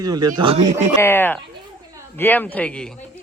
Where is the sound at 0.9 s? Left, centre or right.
Centre.